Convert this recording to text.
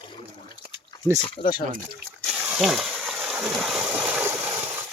নিচে। এটা।